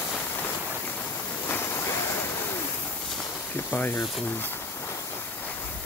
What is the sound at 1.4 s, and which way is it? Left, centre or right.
Waves, left.